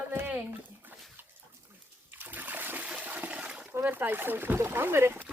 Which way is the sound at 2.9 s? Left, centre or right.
Centre.